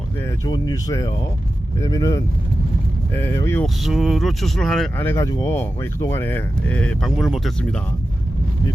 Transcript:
네, 좋은 뉴스예요. 왜냐면은 여기 옥수수를 추수를 안 해가지고 거의 그동안에 방문을 못했습니다.